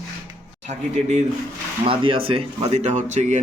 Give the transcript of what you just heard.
Psaki টেডির মাদি আছে, মাদিটা হচ্ছে গিয়ে।